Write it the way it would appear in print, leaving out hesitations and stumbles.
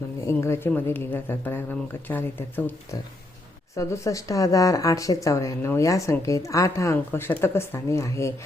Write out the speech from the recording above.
म्हणजे इंग्रजीमध्ये लिहिले जातात. पर्याय क्रमांक 4 हे त्याचं उत्तर. 67,894 या संख्येत 8 हा अंक शतकस्थानी आहे.